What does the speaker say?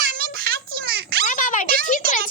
আমি ভাসি মা। হ্যাঁ বাবা, এটা ঠিক।